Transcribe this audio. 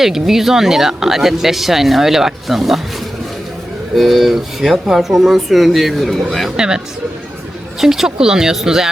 Gibi 110 lira adet 5 hani öyle baktığında. Fiyat performans ürünü diyebilirim buna ya. Evet. Çünkü çok kullanıyorsunuz eğer.